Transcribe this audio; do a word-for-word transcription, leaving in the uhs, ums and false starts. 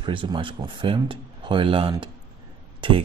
Pretty much confirmed. Højlund.